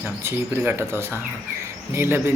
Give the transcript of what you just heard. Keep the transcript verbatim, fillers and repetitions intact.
చీపురు కట్టతో సహా నీళ్ళ.